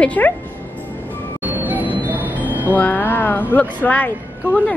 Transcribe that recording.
Picture? Wow. Look, slide. Go in there.